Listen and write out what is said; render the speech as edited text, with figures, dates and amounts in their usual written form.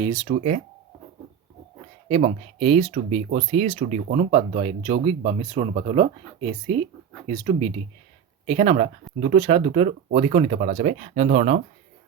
Is to A এবং A is to B O C is to D অনুপাত দ্বয়ের যৌগিক বা মিশ্র অনুপাত হলো AC is to BD। এখানে আমরা দুটো ছাড়া দুটোর অধিকও নিতে পারা যাবে। যেমন ধরো নাও।